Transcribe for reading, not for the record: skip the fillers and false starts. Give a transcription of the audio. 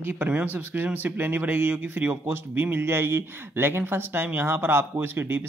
की premium subscription लेनी पड़ेगी जो कि free of cost भी मिल जाएगी। लेकिन फर्स्ट टाइम यहाँ पर आपको इसके डीप।